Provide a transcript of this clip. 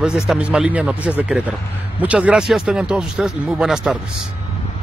De esta misma línea Noticias de Querétaro. Muchas gracias, tengan todos ustedes y muy buenas tardes.